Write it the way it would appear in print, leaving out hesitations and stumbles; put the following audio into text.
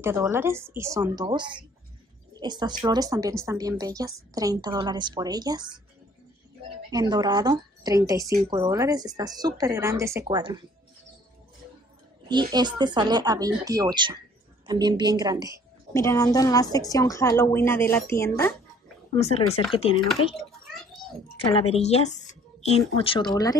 Dólares y son dos. Estas flores también están bien bellas, 30 dólares por ellas. En dorado, 35 dólares. Está súper grande ese cuadro. Y este sale a 28. También bien grande. Miren, ando en la sección Halloween de la tienda. Vamos a revisar qué tienen, ¿ok? Calaverillas en 8 dólares.